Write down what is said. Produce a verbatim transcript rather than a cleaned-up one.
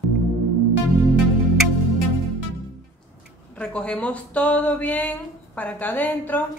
Recogemos todo bien para acá adentro.